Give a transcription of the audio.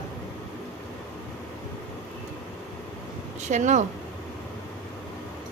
Chanel.